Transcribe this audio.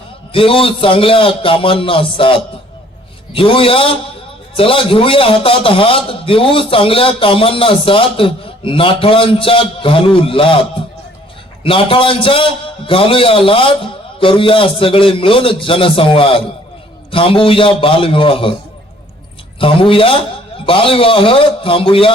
देऊ चांगल्या कामांना साथ. घेऊया, चला घेऊया हातात हात, देऊ चांगल्या कामांना साथ, नाठाळांच्या घालू लात, नाठाळांच्या घालूया लात, करूया सगळे मिळून जनसंवाद. थांबूया बालविवाह, थांबूया बालविवाह, थांबूया.